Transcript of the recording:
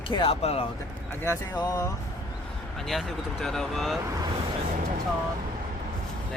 이렇게 아빠가 나오는데. 안녕하세요. 안녕하세요, 구독자 여러분. 저희 송차천. 네.